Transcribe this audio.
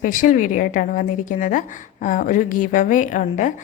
Special video ആയിട്ടാണ് വന്നിരിക്കുന്നത്. ഒരു ഗീവ് അവേ ഉണ്ട്.